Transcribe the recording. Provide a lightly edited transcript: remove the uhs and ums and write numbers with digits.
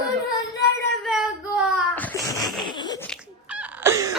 ಬೇಕು.